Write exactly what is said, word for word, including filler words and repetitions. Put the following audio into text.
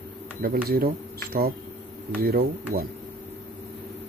Double zero stop zero one.